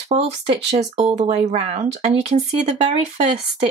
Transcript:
12 stitches all the way round, and you can see the very first stitch